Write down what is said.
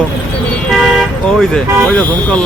ওই যে জুম করলাম।